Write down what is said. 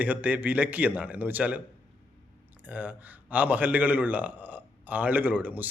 അദ്ദേഹത്തെ വിലക്കി എന്നാണ്. എന്ന് വെച്ചാൽ ആ മഹല്ലുകളിലുള്ള ആളുകളോട്,